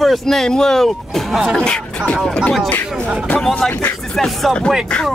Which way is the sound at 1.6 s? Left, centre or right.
Centre.